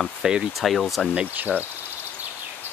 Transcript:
Fairy tales and nature.